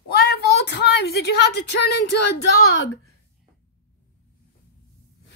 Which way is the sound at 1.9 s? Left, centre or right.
Left.